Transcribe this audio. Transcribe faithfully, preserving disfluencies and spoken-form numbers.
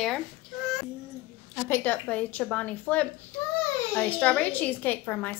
There. I picked up a Chobani Flip, a strawberry cheesecake for my